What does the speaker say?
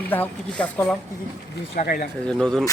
দেখো কি কি কাজ করলাম, কি কি জিনিস লাগাইলাম। এই যে নতুন।